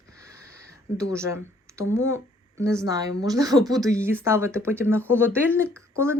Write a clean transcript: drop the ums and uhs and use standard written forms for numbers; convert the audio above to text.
Дуже. Тому не знаю, можливо, буду її ставити потім на холодильник, коли.